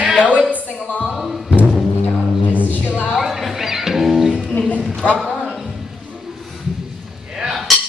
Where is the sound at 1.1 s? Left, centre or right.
Centre.